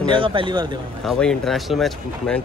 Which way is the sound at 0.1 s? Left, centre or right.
Centre.